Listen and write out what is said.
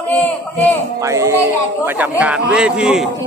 ไปประจำการเวที